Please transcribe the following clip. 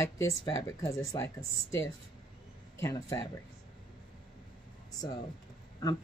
Like this fabric because it's like a stiff kind of fabric. So I'm